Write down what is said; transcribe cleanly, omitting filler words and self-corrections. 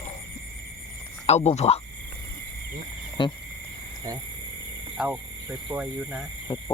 เอาบ่พอ เอาไปปล่อยอยู่นะ ไป